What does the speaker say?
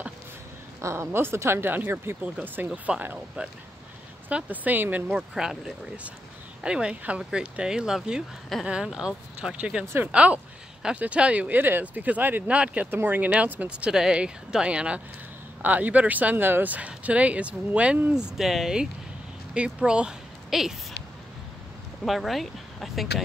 Most of the time down here people go single file, but it's not the same in more crowded areas. Anyway, have a great day. Love you, and I'll talk to you again soon. Oh, I have to tell you, it is, because I did not get the morning announcements today, Diana. You better send those. Today is Wednesday, April 8th. Am I right? I think I